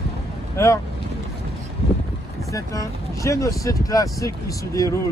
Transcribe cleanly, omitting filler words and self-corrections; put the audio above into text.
Alors, c'est un génocide classique qui se déroule.